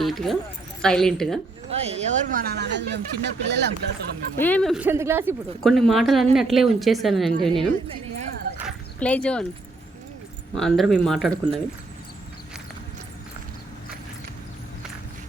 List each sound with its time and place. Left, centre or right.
0.0 s a woman's voice: centre
1.7 s speech: right
4.4 s speech: centre
5.6 s a woman's voice: centre
8.6 s dog: centre
10.5 s a woman's voice: centre